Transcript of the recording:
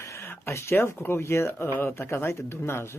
А ще в коров є така, знаєте, дурна.